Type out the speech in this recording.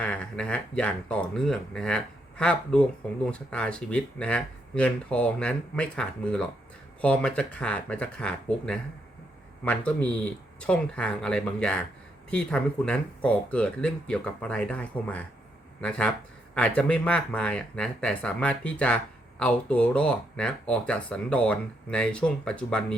นะฮะอย่างต่อเนื่องนะฮะภาพรวมของดวงชะตาชีวิตนะฮะเงินทองนั้นไม่ขาดมือหรอกพอมันจะขาดปุ๊บนะ มันก็มีช่องทางอะไรบางอย่าง ที่ทำให้คุณนั้นก่อเกิดเรื่องเกี่ยวกับรายได้เข้ามานะครับ อาจจะไม่มากมายนะแต่สามารถที่จะเอาตัวรอดนะออกจากสันดอนในช่วงปัจจุบันนี้